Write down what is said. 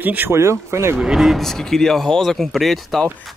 Quem que escolheu foi nego. Ele disse que queria rosa com preto e tal.